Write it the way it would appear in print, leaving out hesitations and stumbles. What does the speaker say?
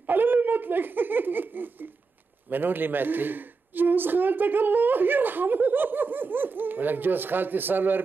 على اللي مات لك. منو اللي مات لي؟ جوز خالتك الله يرحمه. ولك جوز خالتي صار له.